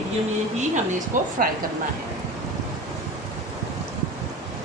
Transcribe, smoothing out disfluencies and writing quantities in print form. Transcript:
Medium में ही हमने इसको फ्राई करना है।